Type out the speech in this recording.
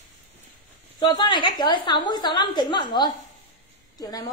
Rồi form này các chị ơi 60 65 kg mọi người. Kiểu này.